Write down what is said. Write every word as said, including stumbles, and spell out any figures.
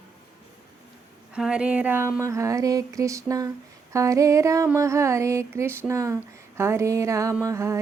Hare Rama Hare Krishna Hare Rama Hare Krishna Hare Rama.